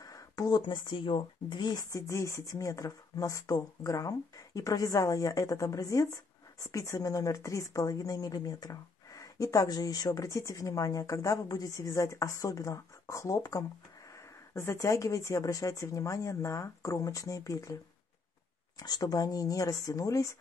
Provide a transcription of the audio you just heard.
Плотность ее 210 метров на 100 грамм. И провязала я этот образец спицами номер 3,5 миллиметра. И также еще обратите внимание, когда вы будете вязать, особенно хлопком, затягивайте и обращайте внимание на кромочные петли, чтобы они не растянулись.